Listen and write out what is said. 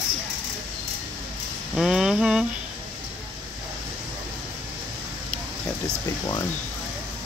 Got this big one.